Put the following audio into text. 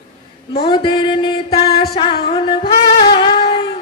মোদের নেতা শাওন ভাই।